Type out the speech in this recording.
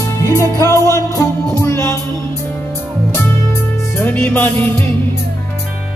Bila kawanku pulang, seniman ini.